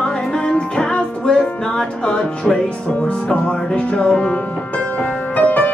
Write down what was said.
And cast with not a trace or scar to show.